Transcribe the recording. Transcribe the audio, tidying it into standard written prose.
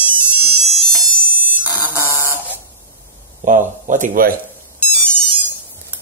Wow, quá tuyệt vời.